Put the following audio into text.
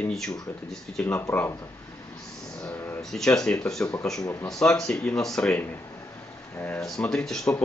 Не чушь, это действительно правда. Сейчас я это все покажу вот на Саксе и на Срэме. Смотрите, что